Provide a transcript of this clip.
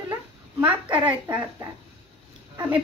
माफ करायचा आता. आम्ही.